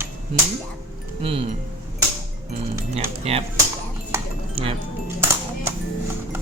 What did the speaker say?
อืม อืม อืมแงบแงบ แงบ